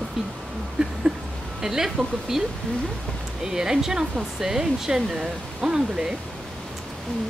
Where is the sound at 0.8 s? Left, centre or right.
Right.